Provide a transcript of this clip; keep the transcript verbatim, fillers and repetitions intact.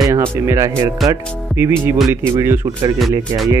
यहाँ पे मेरा हेयर कट। बीबी जी बोली थी वीडियो शूट करके लेके आइए।